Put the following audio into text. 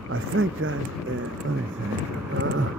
I think that's it. Let me see.